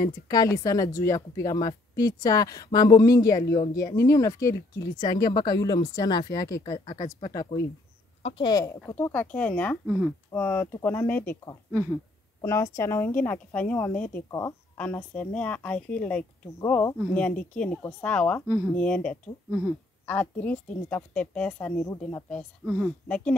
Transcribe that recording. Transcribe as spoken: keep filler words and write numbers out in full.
Kali sana juu ya kupiga mapicha, mambo mingi aliongea. Nini unafikiri kilichangia mpaka yule msichana afya yake ika- akajipata kwa hivi? Okay, kutoka Kenya Mhm. uh, tuko na medical. Mhm. Kuna wasichana wengine akifanyiwa medical anasemea I feel like to go, Mhm. niandikie niko sawa, Mhm. niende tu, Mhm. at least nitafute pesa nirudi na pesa. Mhm. Lakini.